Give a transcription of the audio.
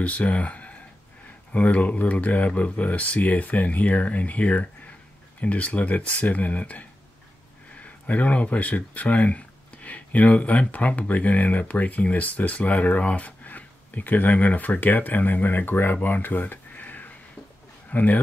Use a little dab of CA thin here and here, and just let it sit in it. I don't know if I should try and, you know, I'm probably going to end up breaking this ladder off because I'm going to forget and I'm going to grab onto it. On the